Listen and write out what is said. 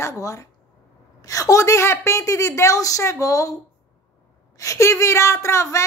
Agora. O de repente de Deus chegou e virá através.